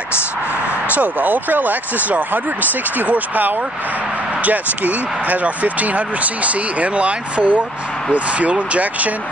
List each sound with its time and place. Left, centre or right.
0.8 s speech: right